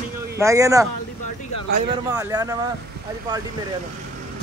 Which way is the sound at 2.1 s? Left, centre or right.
Centre.